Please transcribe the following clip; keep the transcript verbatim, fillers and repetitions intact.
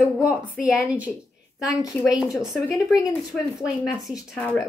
So what's the energy? Thank you, angels. So we're going to bring in the Twin Flame Message Tarot.